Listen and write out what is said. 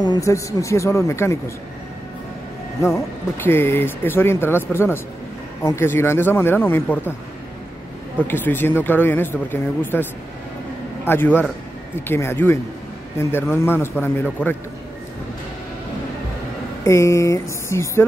Un sieso a los mecánicos. No, porque es orientar a las personas. Aunque si lo ven de esa manera no me importa. Porque estoy siendo claro y honesto, porque me gusta es ayudar y que me ayuden, tendernos manos, para mí es lo correcto. Si usted